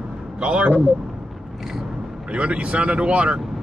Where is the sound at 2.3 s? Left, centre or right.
Right.